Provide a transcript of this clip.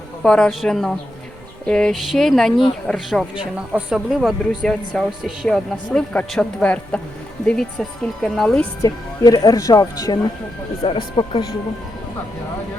Поражено. Ще й на ній ржавчина. Особливо, друзі, оця ось ще одна сливка, четверта. Дивіться, скільки на листі і ржавчини. Зараз покажу вам.